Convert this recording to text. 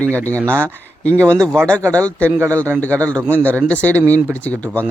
அப்படின்னு கேட்டிங்கன்னா, இங்கே வந்து வடகடல் தென்கடல் ரெண்டு கடல் இருக்கும். இந்த ரெண்டு சைடு மீன் பிடிச்சிக்கிட்டு இருப்பாங்க.